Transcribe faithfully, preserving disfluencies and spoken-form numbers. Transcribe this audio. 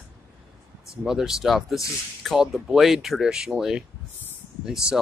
Some other stuff. This is called the Blade traditionally. They sell.